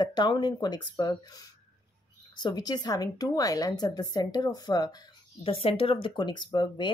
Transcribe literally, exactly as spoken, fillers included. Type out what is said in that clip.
The town in Königsberg, so which is having two islands at the center of uh, the center of the Königsberg, where.